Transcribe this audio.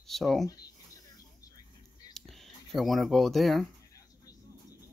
So if I want to go there,